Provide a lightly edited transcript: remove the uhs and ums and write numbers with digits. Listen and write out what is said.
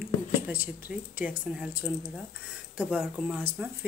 म Pushpa Chhetri, DXN health जोनबाट तपाईँहरूको माझमा।